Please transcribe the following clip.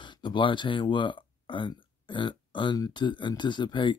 The blockchain will anticipate.